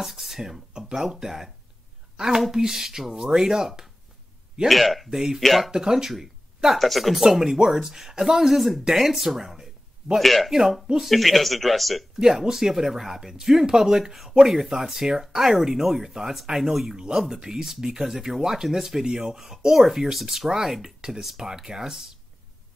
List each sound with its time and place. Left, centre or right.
0.0 s speech: centre
0.7 s speech: right
1.2 s a woman's voice: centre
4.6 s speech: centre
5.1 s speech: centre
5.4 s speech: centre
5.7 s speech: right
6.7 s speech: centre
7.2 s speech: centre
10.2 s speech: centre
12.2 s speech: centre
19.0 s speech: right
19.3 s speech: centre